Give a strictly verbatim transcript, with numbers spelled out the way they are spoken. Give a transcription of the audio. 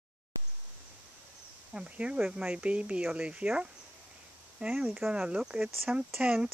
I'm here with my baby Olivia, and we're gonna look at some tents.